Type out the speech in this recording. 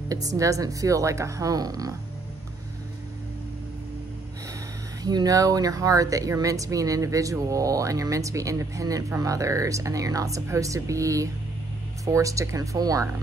It doesn't feel like a home. You know in your heart that you're meant to be an individual and you're meant to be independent from others and that you're not supposed to be forced to conform.